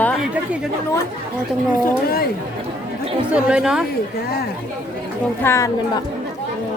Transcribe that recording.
จะจีอยู่ตรงโน้น โอ้ตรงโน้น เลย ตรงสุดเลยเนาะ จ้า โรงทานมันบอก